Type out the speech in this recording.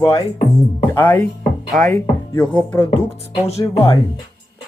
Ай, ай, його продукт споживай.